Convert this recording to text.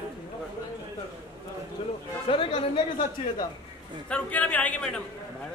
चलो सर, एक अनन्या के साथ चाहिए था। सर रुकिए ना, अभी आएंगे मैडम।